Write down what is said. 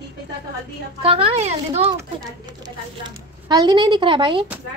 कहाँ है हल्दी? दो हल्दी नहीं दिख रहा है भाई।